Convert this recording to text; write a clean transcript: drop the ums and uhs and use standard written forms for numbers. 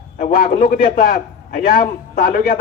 वागणूक देतात. या तालुक्यात.